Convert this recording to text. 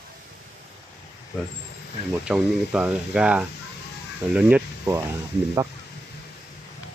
Vâng, một trong những tòa ga lớn nhất của miền Bắc.